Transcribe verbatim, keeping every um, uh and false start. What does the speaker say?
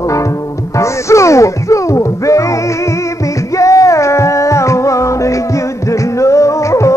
So, Baby girl, I want you to know.